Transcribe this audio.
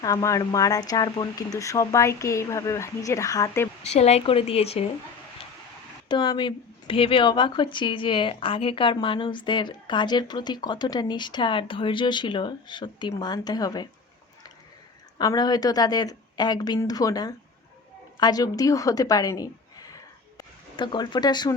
আমার মারা চার বোন কিন্তু সবাইকে এইভাবে নিজের হাতে সেলাই করে দিয়েছে। তো আমি ভেবে অবাক হচ্ছি যে আগেকার মানুষদের কাজের প্রতি কতটা নিষ্ঠা আর ধৈর্য ছিল, সত্যি মানতে হবে। আমরা হয়তো তাদের এক বিন্দুও না, আজ অবধিও হতে পারেনি। তো গল্পটা শুনে।